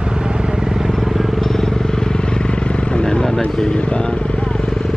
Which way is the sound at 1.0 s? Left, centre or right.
Centre.